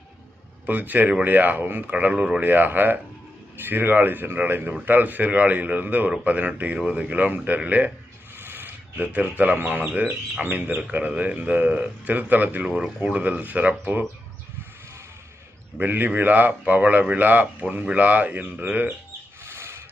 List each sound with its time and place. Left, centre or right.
0.6 s speech: right
1.9 s speech: right
2.4 s speech: right
8.4 s speech: right
12.6 s speech: centre
15.8 s speech: right
19.5 s bird: right